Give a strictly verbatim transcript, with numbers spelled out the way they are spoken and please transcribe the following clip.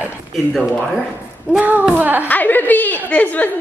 In the water? No. I repeat, this was